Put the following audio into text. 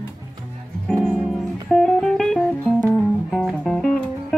(no speech)